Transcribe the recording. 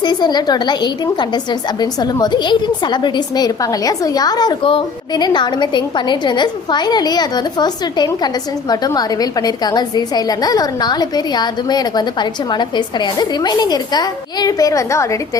சீசன்ல டோட்டலா 18 கண்டஸ்டன்ஸ் அப்படின்னு சொல்லும்போது 18 செலிபிரிட்டிஸ்மே இருப்பாங்க இல்லையா? ஸோ யாரா இருக்கும் அப்படின்னு நானுமே திங்க் பண்ணிட்டு இருந்தேன். ஃபைனலி அது வந்து ஃபர்ஸ்ட் 10 கண்டஸ்டன்ஸ் மட்டும் ரிவீல் பண்ணிருக்காங்க ஜி சைட்ல இருந்து. அதுல ஒரு 4 பேர் யாருமே எனக்கு வந்து பரிச்சயமான ஃபேஸ் கிடையாது. ரிமைனிங் இருக்க 7 பேர் வந்து ஆல்ரெடி.